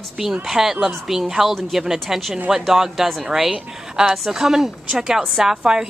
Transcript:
Being pet, loves being held and given attention. What dog doesn't, right? So come and check out Saffire.